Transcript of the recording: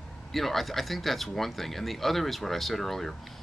You know, I think that's one thing. And the other is what I said earlier.